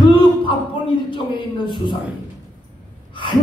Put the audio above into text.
그 바쁜 일정에 있는 수상이.